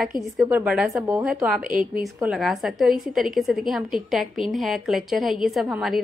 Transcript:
कि जिसके ऊपर बड़ा सा बो है तो आप एक भी इसको लगा सकते हो। और इसी तरीके से देखिए हम टिक टैक पिन है, क्लचर है, ये सब हमारी